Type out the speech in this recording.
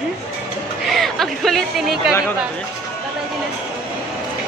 Ang kulit ni Nika, di ba? Patay din na.